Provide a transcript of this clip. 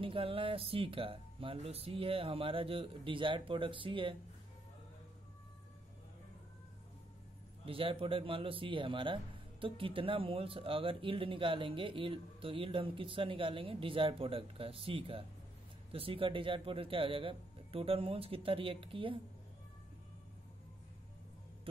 निकालना है सी का। मान लो सी है हमारा जो desired product C है, डिजायर्ड प्रोडक्ट मान लो सी है हमारा, तो कितना मोल्स अगर यील्ड निकालेंगे, यील्ड तो यील्ड हम किसका निकालेंगे, डिजायर्ड प्रोडक्ट का, सी का। तो सी का डिजायर्ड प्रोडक्ट क्या हो जाएगा, टोटल मोल्स कितना रिएक्ट किया।